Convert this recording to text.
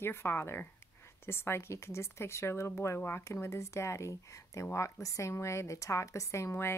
Your father. Just like you can just picture a little boy walking with his daddy. They walk the same way, they talk the same way.